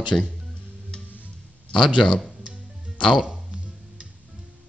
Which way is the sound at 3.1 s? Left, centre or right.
Right.